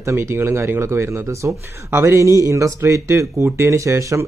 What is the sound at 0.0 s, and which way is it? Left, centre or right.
A man's voice, right.